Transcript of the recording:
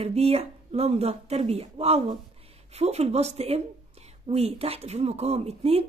تربيع لامدا تربيع، وعوض فوق في البسط M وتحت في المقام 2.